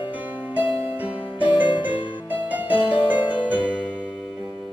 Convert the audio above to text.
(no speech)